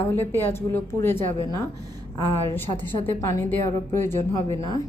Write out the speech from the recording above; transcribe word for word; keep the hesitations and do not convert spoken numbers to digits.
তাহলে পেঁয়াজগুলো পুড়ে যাবে না, আর সাথে সাথে পানি দেওয়ারও প্রয়োজন হবে না।